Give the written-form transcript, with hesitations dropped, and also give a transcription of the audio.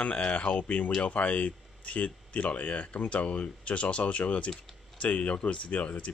後邊會有塊鐵跌落嚟嘅，咁就着左手最好就接，即係有機會跌落嚟就接。